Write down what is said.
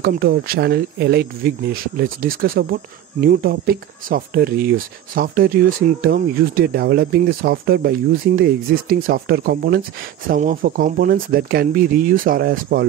Welcome to our channel Elite Vignesh. Let's discuss about new topic, software reuse. Software reuse in term used in developing the software by using the existing software components. Some of the components that can be reused are as follows.